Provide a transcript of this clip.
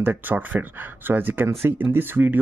That software. So as you can see in this video,